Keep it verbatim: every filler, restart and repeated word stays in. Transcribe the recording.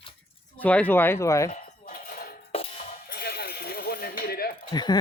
สวยสวยสวย สีมาพ่นในพี่เลยเด้อ